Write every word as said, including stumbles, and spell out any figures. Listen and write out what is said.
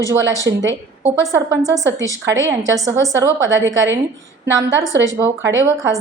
उज्ज्वला शिंदे, उपसरपंच सतीश खाडे यांच्यासह सर्व पदाधिकाऱ्यांनी नामदार सुरेशभाऊ खाडे व खासदार.